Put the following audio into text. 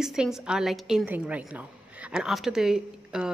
These things are like in thing right now. And after the